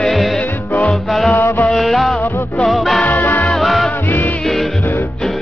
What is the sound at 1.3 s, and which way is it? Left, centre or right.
Mantra, left.